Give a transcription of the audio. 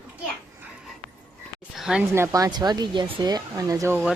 સાંજના 5 વાગી ગયા છે અને જો.